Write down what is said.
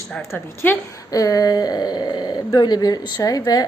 Tabii ki. Böyle bir şey ve